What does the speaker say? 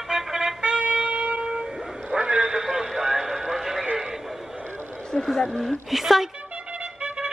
She's like, is that me? He's like,